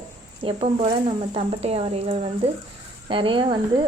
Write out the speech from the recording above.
எப்பவும் போல் நம்ம தம்பட்டை அவரைகள் வந்து நிறையா வந்து.